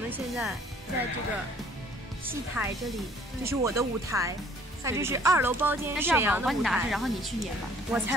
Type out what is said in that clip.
们现在在这个戏台这里，这是我的舞台，看这是二楼包间。那这样吧，我帮你拿着，然后你去演吧。我才。